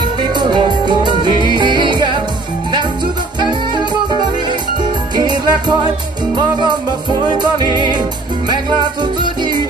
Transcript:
Mikor akkor régen nem tudom elmondani, kérlek, hagyd magamba folytani, meglátod, hogy így.